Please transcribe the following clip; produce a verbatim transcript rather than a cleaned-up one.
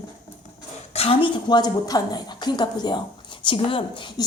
감히 고하지 못하나이다. 그러니까 보세요. 지금 이.